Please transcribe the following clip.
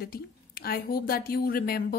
I hope that you remember.